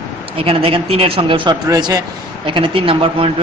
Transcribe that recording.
এখানে দেখেন 3-এর সঙ্গেও শর্ট রয়েছে, এখানে 3 নাম্বার পয়েন্ট।